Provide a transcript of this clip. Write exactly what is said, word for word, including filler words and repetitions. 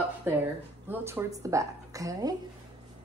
Up there, a little towards the back, okay?